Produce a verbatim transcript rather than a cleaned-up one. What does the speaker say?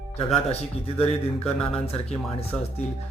जगात अशी कितीतरी दिनकर नानांसारखी माणसं असतील.